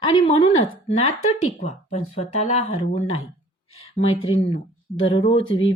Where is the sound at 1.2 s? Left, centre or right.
Left.